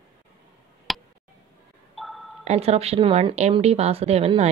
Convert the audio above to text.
Answer option 1, MT Vasudevan Nair.